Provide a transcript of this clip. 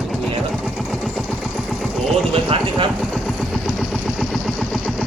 มีอะไรบ้าง โอ้ดูใบพัดดิครับ